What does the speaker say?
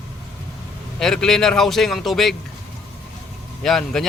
Air cleaner housing ang tubig. Yan, ganyan.